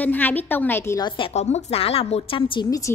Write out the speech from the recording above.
Chân hai bít tông này thì nó sẽ có mức giá là 199.